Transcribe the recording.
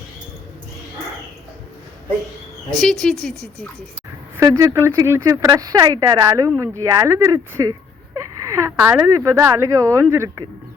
சீ சீ சீ சீ சீ சீ. சுஜு குளிச்சு குளிச்சு ஃப்ரெஷ் ஆயிட்டாரு. அழுகு முஞ்சி அழுதுருச்சு. அழுது இப்போதான் அழுக ஓஞ்சிருக்கு.